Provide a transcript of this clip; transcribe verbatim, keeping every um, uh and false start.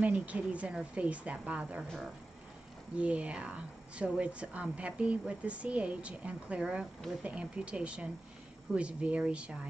Many kitties in her face that bother her. Yeah. So it's um, Peppy with the C H and Clara with the amputation, who is very shy.